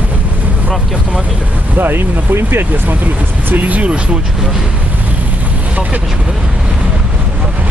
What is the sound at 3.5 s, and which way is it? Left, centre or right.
Speech, right.